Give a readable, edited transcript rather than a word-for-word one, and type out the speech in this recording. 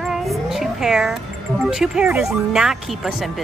Two pair. Two pair does not keep us in business.